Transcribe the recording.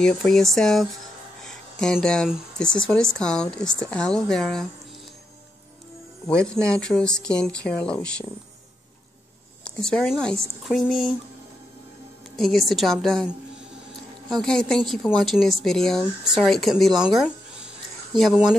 It for yourself. And this is what it's called. It's the Aloe Vera with Natural Skin Care Lotion. It's very nice, creamy. It gets the job done. Okay, thank you for watching this video. Sorry it couldn't be longer. You have a wonderful